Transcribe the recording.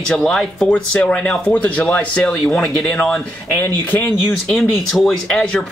July 4th sale right now, 4th of July sale that you want to get in on, and you can use MD Toys as your